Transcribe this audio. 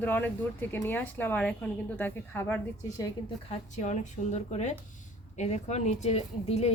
অনেক দূর থেকে নিয়ে আসলাম, আর এখন কিন্তু তাকে খাবার দিচ্ছি, সে কিন্তু খাচ্ছে অনেক সুন্দর করে। এ দেখো নিচে দিলে।